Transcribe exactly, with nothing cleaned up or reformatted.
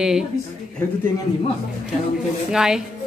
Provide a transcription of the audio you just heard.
Ngai.